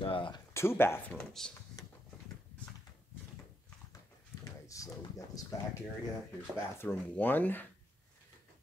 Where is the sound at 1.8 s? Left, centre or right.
Left.